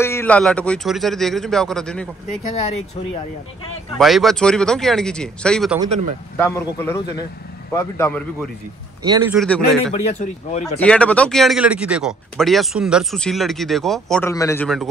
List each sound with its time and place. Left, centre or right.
0.0 s speech: centre
4.0 s speech: centre
5.8 s speech: right
6.3 s a man's voice: centre
10.1 s speech: left
10.8 s a man's voice: centre